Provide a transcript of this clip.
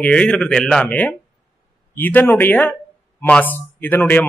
இங்க எழுதியிருக்கிறது எல்லாமே இதனுடைய மாஸ், இதனுடைய.